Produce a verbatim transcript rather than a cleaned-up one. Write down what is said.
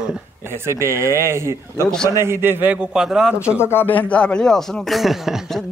R C B R. Tô comprando R D velho quadrado, tio. Você tocar a B M W ali, ó, você não tem, não